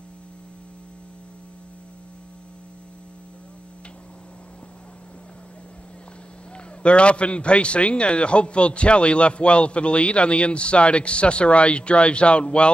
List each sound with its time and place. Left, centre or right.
6.8 s a man's voice: left